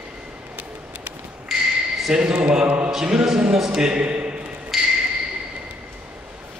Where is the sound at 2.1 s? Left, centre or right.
Right.